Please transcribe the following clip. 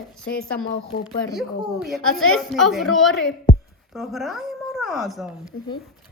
Це із самого первого. Юху, який А це з льотний день. Аврори. Програємо разом. Угу.